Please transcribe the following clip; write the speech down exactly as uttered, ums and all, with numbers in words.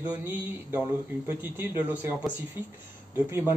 Dans le- une petite île de l'océan Pacifique depuis.